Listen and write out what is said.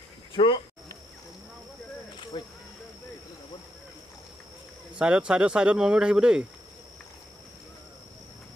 Two. চাইডত, চাইডত, চাইডত মন কৰি থাকিব দেই।